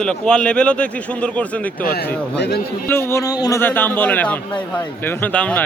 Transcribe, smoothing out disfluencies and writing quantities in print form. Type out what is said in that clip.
কোয়াল লেভেলও দেখছি সুন্দর করছেন, দেখতে পাচ্ছি। অনুযায়ী দাম বলেন এখন। লেভেলের দাম নাই।